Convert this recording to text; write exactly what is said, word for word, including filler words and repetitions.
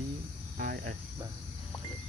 I S បាទ។